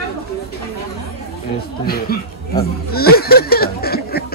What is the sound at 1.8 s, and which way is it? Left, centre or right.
Speech, left.